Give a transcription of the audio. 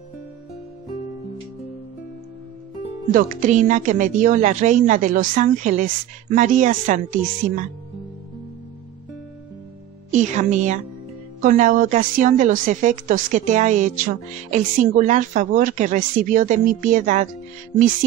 Doctrina que me dio la Reina de los Ángeles, María Santísima. Hija mía, con la ocasión de los efectos que te ha hecho el singular favor que recibió de mi piedad, mi